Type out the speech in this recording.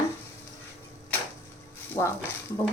Wow, बघू.